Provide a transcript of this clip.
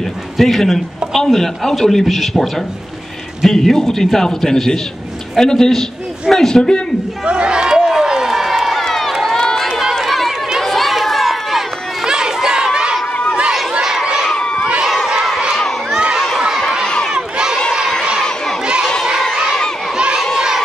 Tegen een andere oud-Olympische sporter die heel goed in tafeltennis is. En dat is meester Wim.